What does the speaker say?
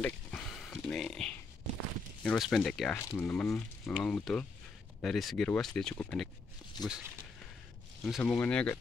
Nih, ini ruas pendek ya teman-teman, memang betul dari segi ruas dia cukup pendek, bagus. Dan sambungannya agak